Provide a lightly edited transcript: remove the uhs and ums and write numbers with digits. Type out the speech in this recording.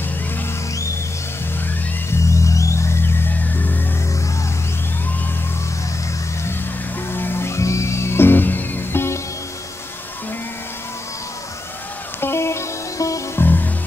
(no speech)